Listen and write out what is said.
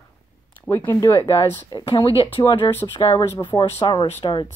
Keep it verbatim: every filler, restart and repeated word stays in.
We can do it, guys. Can we get two hundred subscribers before summer starts?